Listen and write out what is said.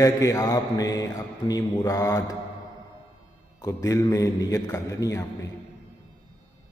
है कि आपने अपनी मुराद को दिल में नियत कर लेनी है आपने।